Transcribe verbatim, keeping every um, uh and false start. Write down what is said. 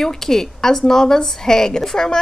O que? As novas regras.